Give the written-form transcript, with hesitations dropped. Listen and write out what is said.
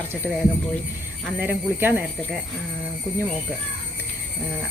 പറിച്ചിട്ട് വേഗം പോയി. അന്നേരം കുളിക്കാൻ നേരത്തൊക്കെ കുഞ്ഞുമോക്ക്.